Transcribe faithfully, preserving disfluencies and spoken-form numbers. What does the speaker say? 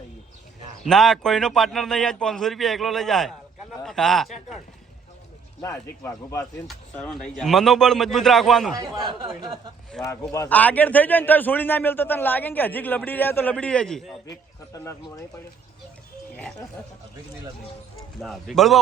ના, કોઈનો પાર્ટનર નહીં. આજ પાંચસો રૂપિયા એકલો લઈ જાય. હા. ના, હજીક વાઘુબા છે ને. મનોબળ મજબૂત રાખવાનું. વાઘુબા છે. આગળ થઈ જાય ને તો છોડી ના મેલતો. તને લાગે ને કે હજીક લબડી રહ્યા તો લબડી રહ્યા. અભિક ખતરનાક માં નહીં પડ્યો. ના, અભિક. બળવા.